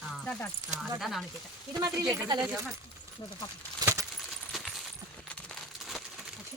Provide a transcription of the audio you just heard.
Dot dot. அதுதான் நானும் கேட்டேன். இது மாதிரி என்ன கலர்ஸ்?